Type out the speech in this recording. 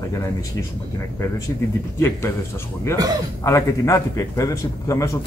Για να ενισχύσουμε την εκπαίδευση, την τυπική εκπαίδευση στα σχολεία, αλλά και την άτυπη εκπαίδευση που πια μέσω